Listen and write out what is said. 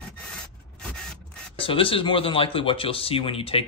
So this is more than likely what you'll see when you take